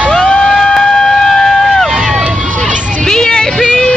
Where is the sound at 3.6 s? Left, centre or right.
Left.